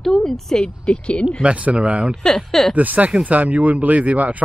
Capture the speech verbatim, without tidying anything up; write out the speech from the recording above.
Don't say dicking. Messing around. The second time, you wouldn't believe the amount of